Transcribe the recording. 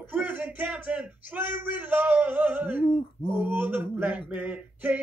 Prison camps and slavery, Lord. Oh, the black man came.